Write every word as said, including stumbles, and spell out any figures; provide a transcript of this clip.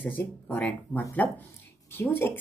Excessive current. मतलब fuse.